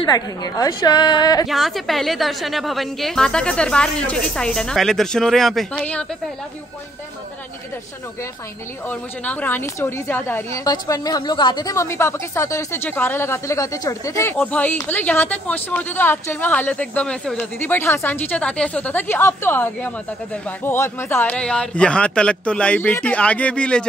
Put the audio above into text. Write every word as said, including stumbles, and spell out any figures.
बैठेंगे। अच्छा, यहाँ से पहले दर्शन है भवन के, माता का दरबार नीचे की साइड है ना। पहले दर्शन हो रहे हैं यहाँ पे। भाई यहाँ पे पहला व्यू पॉइंट है, माता रानी के दर्शन हो गए फाइनली। और मुझे ना पुरानी स्टोरीज याद आ रही हैं, बचपन में हम लोग आते थे मम्मी पापा के साथ और ऐसे जयकारा लगाते लगाते चढ़ते थे। और भाई मतलब यहाँ तक पहुँचते पहुँचते तो एक्चुअल में हालत एकदम ऐसे हो जाती थी। बट हाँ, सांझी छत आते ऐसे होता था कि अब तो आ गया माता का दरबार। बहुत मजा आ रहा है यार। यहाँ तलक तो लाई बेटी, आगे भी ले।